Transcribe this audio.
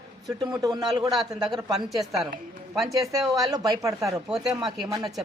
చుట్టుముట్టు ఉన్న వాళ్ళు కూడా అతని దగ్గర పని చేస్తారు. పని చేస్తే వాళ్ళు భయపడతారు, పోతే మాకు ఏమన్నా.